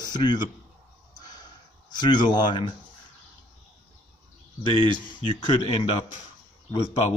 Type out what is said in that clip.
Through the line, there you could end up with bubbles.